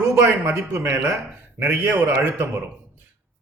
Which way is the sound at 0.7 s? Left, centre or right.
Right.